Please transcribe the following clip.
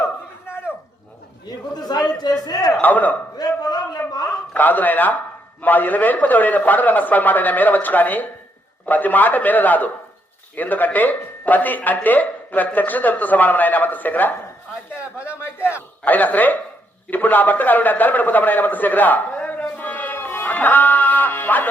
చూపించినాడు. ఈ గుద్దు సాయి చేసి అవును. రేపు పోదాంలేమ్మా. కాదు నాయనా, మా ఇలవేల్పు దేవుడైన పాండురంగ స్వామి మాట అయినా మేరవచ్చు కానీ పతి మాట మేర రాదు. ఎందుకంటే పతి అంటే ప్రత్యక్ష దేవత సమానం నాయన మంత్రశేఖర. అయితే పదం అయితే. అయినా సరే ఇప్పుడు నా భర్త గారు అద్దాలు పడిపోతాము నాయన మంత్రశేఖర. పదం.